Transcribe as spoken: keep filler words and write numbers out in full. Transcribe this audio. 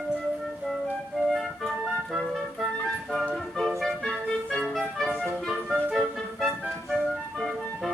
(no speech)